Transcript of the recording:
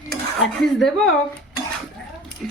এক পিস দেবো।